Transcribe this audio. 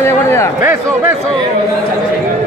Guardia. Beso, beso.